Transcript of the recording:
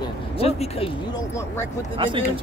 Just because you don't want wreck with the nigga.